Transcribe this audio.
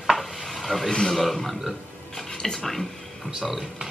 I've eaten a lot of mandel. It's fine. I'm sorry.